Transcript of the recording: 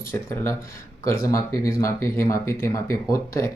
शेतकऱ्याला कर्जमाफी, वीजमाफी, हे माफी, ते माफी होत.